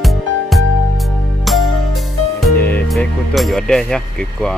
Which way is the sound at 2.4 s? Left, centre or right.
Centre.